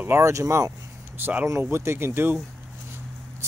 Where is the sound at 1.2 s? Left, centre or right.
Right.